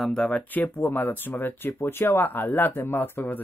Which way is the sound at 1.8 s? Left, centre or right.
Left.